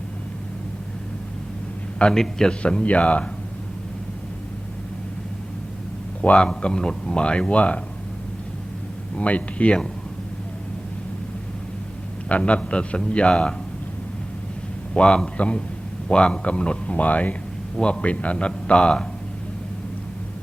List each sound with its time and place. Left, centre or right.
2.0 s a man's voice: centre
6.2 s speech: centre
9.1 s speech: left
12.3 s speech: left
14.9 s speech: centre
17.7 s speech: centre